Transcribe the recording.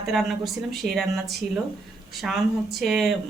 রান্না করছিলাম সেই রান্না ছিল। শাওন হচ্ছে